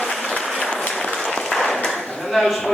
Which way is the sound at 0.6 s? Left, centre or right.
Centre.